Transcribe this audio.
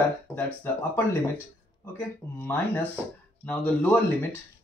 That's the upper limit, okay, minus now the lower limit.